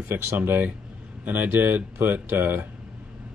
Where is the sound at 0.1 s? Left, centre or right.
Right.